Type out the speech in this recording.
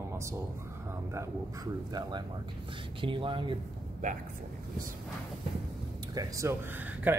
Muscle, that will prove that landmark. Can you lie on your back for me, please? Okay, so kind of